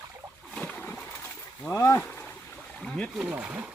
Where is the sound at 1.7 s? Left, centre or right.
Left.